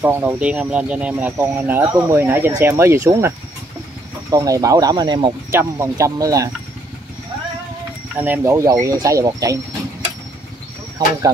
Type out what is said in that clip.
Con đầu tiên em lên cho anh em là con NS40 nãy trên xe mới vừa xuống nè. Con này bảo đảm anh em 100% là anh em đổ dầu vô xả dầu bọt chạy, không cần.